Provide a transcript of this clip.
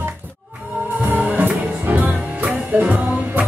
It's not just a song.